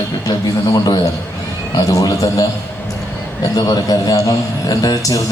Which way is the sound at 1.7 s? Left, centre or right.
Left.